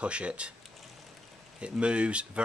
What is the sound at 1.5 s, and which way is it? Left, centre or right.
Speech, right.